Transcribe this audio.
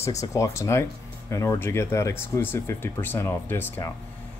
6 o'clock tonight in order to get that exclusive 50% off discount.